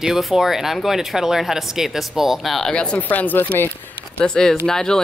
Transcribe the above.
Do before, and I'm going to try to learn how to skate this bowl. Now, I've got some friends with me. This is Nigel.